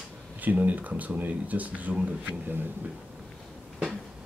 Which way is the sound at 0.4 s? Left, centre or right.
Right.